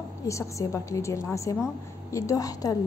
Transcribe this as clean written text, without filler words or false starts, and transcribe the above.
يسقسي برك اللي يجي العاصمة يدوه حتى.